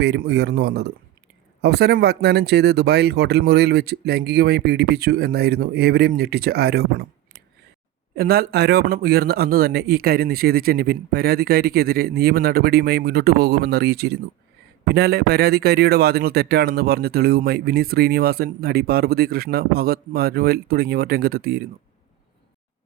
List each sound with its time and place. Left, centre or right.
0.0 s speech: right